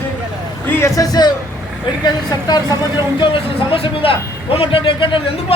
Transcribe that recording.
ఈ SSA education sector సంబంధించిన ఉద్యోగస్తుల సమస్య మీద కోమటిరెడ్డి వెంకటరెడ్డి ఎందుకు?